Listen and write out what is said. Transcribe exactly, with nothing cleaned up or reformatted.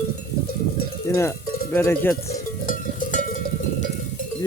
Yine bereket.